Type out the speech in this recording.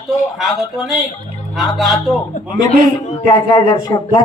तो हागतो नाही, हा गातो. तुम्ही त्याच्या जर शब्दात.